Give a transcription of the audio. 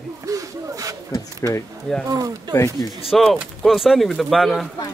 That's great. Yeah. Thank you. So, concerning with the banner,